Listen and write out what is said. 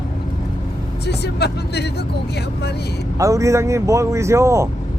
70만 원 내리도 고기 한 마리. 아, 우리 회장님 뭐 하고 계세요?